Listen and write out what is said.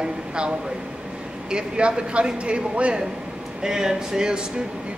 you to calibrate. If you have the cutting table in, and say as a student you